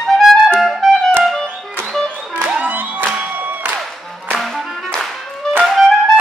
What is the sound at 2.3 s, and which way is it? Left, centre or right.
Music, right.